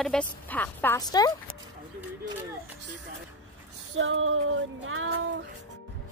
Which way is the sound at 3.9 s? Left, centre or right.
Right.